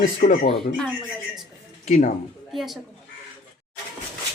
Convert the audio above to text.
স্কুলে পড়ো তুমি? আরামবাগ। কি নাম? পিয়াসা কুমার।